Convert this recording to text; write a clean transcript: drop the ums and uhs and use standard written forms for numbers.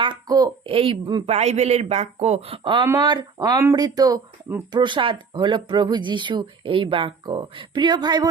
বাক্য, এই বাইবেলের বাক্য অমর অমৃত প্রসাদ হলো প্রভু যিশু এই বাক্য। প্রিয় ভাই।